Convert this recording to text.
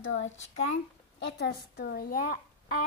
Дочка, это стулья.